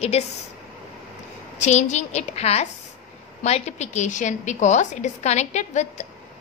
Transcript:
It is changing it as multiplication because it is connected with